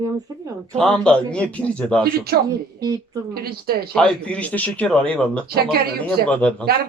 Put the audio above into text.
Biliyor musun? Tamam da niye pirince daha çok? Pirinç çok mu iyi? Yiyip durma. Pirinçte şey Hayır, pirinçte şeker var eyvallah. Tamam da niye bu Şekeri yüksek. kadar? Yarım.